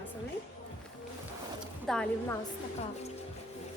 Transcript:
Далі в нас така.